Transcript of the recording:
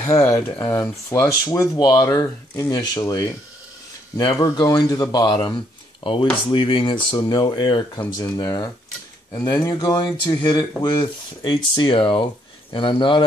Ahead and flush with water initially, never going to the bottom, always leaving it so no air comes in there. And then you're going to hit it with HCl, and I'm not